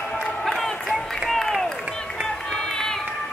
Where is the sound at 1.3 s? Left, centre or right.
Centre.